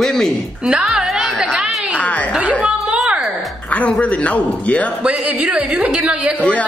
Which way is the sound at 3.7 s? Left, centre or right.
Centre.